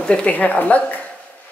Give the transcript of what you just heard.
देते हैं अलग।